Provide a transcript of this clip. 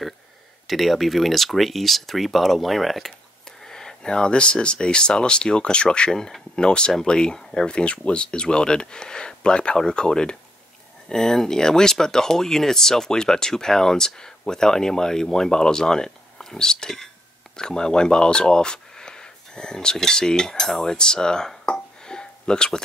Today I'll be reviewing this GreatEast 3-bottle wine rack. Now this is a solid steel construction, no assembly, everything is welded, black powder coated. And yeah, it weighs about, the whole unit itself weighs about 2 pounds without any of my wine bottles on it. Let me just take my wine bottles off, and so you can see how it's looks.